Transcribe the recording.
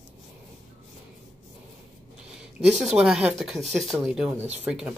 This is what I have to consistently do in this freaking